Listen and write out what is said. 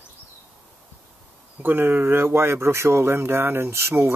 I'm going to wire brush all them down and smooth